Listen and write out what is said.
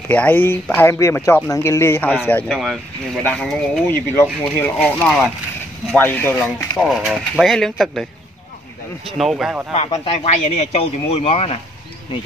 ប្រៃផ្អែមវាមកជាប់ហ្នឹងគេលាយហើយស្រេច ចឹងហើយបើដាក់ក្នុងនោះអូយពីលោកមួយហៀល្អដល់ហើយវាយទៅឡើងសល់ វាយឲ្យលឿងទឹកទៅឆ្នោក បាទប៉ុន្តែវាយអានេះឲ្យចូលជាមួយហ្មងណា។